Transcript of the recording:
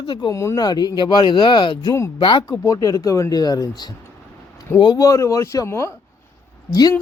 முன்னாடி இங்கே பாரு, இதை ஜூம் பேக்கு போட்டு எடுக்க வேண்டியதாக இருந்துச்சு. ஒவ்வொரு வருஷமும் இந்த